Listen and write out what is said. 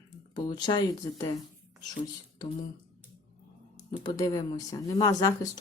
Получають за те щось. Тому, ну, подивимося. Нема захисту.